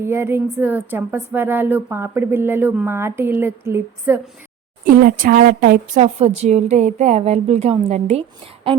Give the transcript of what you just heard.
Ear rings, చంపస్వరాలు, పాపిడి బిళ్ళలు, మాటీలు, clips, ఇలా చాలా types of jewellery అయితే అవైలబుల్గా ఉందండి. అండ్.